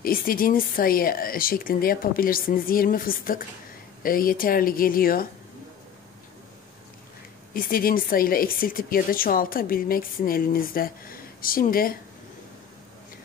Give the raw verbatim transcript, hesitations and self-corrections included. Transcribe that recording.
İstediğiniz sayı şeklinde yapabilirsiniz. yirmi fıstık yeterli geliyor. İstediğiniz sayıyla eksiltip ya da çoğaltabilmek sizin elinizde. Şimdi